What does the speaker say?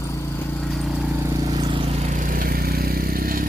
(no speech)